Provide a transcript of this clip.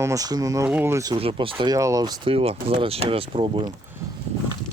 Машину на вулицю, вже постояла, остила. Зараз ще раз спробуємо.